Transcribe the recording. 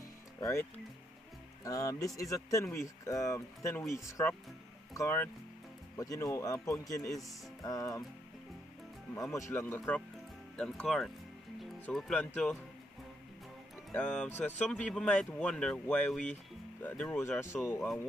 Right? This is a 10 weeks crop, corn, but you know, pumpkin is a much longer crop than corn. So we plan to. So some people might wonder why the rows are so.